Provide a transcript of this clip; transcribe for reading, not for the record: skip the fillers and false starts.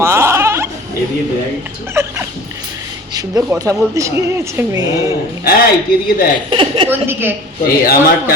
এদিকে দেখ একটু। সুন্দর কথা বলতে শিখে গেছে মেয়ে। এই তুই এদিকে দেখ। কোন দিকে? এই আমার।